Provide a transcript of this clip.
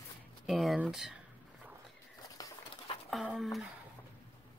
And